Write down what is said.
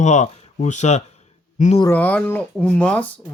Усе. Ну реально, у нас.